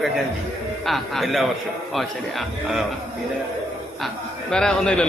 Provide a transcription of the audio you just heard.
ഞാൻ ചെയ്യും എല്ലാ വർഷവും. ഓ ശരി. പിന്നെ വേറെ ഒന്നുമില്ലല്ലോ.